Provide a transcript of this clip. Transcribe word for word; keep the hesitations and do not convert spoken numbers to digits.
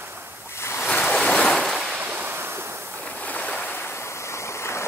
(no speech)